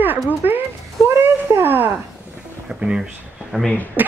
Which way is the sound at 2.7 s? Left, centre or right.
Centre.